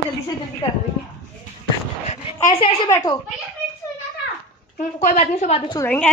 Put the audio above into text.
जल्दी से जल्दी कर देंगे। ऐसे ऐसे बैठो, कोई बात नहीं, सब बाद में सो जाएंगे।